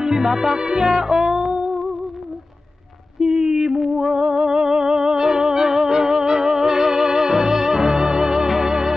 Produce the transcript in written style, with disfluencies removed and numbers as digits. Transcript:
Tu m'appartiens, oh, dis-moi.